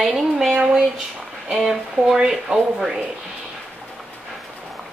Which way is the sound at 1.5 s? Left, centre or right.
Centre.